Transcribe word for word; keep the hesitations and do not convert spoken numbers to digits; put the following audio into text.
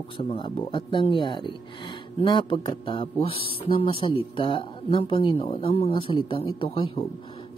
Sa mga abo. At nangyari na pagkatapos na masalita ng Panginoon ang mga salitang ito kay Job,